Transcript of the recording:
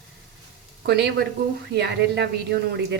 ಕೊನೆಯವರೆಗೂ ಯಾರೆಲ್ಲ ವಿಡಿಯೋ ನೋಡಿದ್ದೀರಾ.